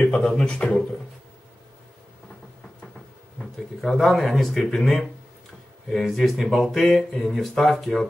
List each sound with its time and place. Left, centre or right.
0.0 s a sound: left
0.4 s speech: left
3.3 s speech: centre